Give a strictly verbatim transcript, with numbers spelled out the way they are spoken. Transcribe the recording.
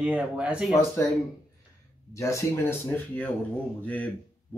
ये है वो ऐसे ही। फर्स्ट टाइम जैसे ही मैंने स्निफ किया और वो मुझे।